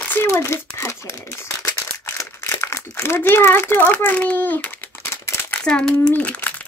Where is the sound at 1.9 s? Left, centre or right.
Left.